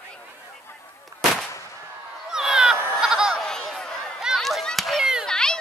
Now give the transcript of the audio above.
That was huge.